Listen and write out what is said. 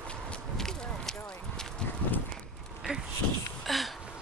I see where I'm going.